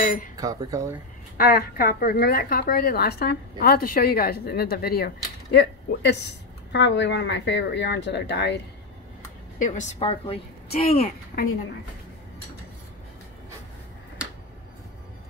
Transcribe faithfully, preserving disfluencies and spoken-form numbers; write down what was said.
Copper color? Ah, uh, copper. Remember that copper I did last time? Yeah. I'll have to show you guys at the end of the video. It, it's probably one of my favorite yarns that I've dyed. It was sparkly. Dang it! I need a knife.